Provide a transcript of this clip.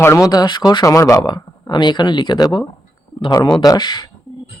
ধর্মদাস ঘোষ আমার বাবা, আমি এখানে লিখে দেব ধর্মদাস।